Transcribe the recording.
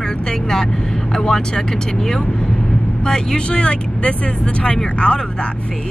Thing that I want to continue. But usually like this is the time you're out of that phase.